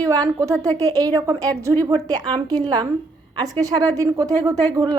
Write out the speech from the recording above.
One, কোথা থেকে এই রকম এক ঝুড়ি ভর্তি আম কিনলাম। আজকে সারাদিন কোথায় কোথায় ঘুরলাম।